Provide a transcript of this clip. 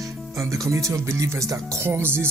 The community of believers that causes